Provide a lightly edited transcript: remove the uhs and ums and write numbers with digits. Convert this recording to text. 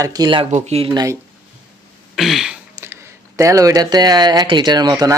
আর কি লাগবো কি নাই। তেল ওইটাতে 1 লিটারের মতন।